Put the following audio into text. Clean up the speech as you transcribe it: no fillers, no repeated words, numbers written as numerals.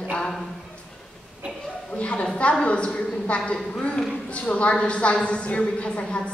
We had a fabulous group. In fact, it grew to a larger size this year because I had